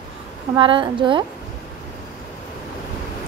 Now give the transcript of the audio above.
हमारा जो है।